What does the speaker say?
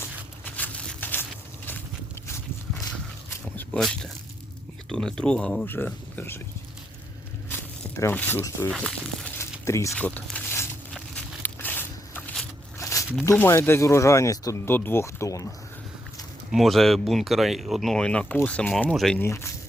Ось бачите, ніхто не трогав, а вже лежить. І прям чувствую такий тріскот. Думаю, десь урожайність тут до 2 тонн. Може, бункера одного і накосимо, а може й ні.